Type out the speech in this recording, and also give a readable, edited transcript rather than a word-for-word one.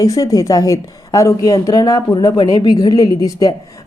पैसे तेच आहेत. आरोग्य यंत्रणा पूर्णपणे बिघडलेली दिसते.